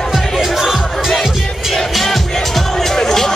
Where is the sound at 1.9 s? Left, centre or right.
Centre.